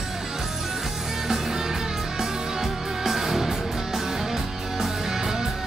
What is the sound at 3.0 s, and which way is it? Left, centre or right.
Music, centre.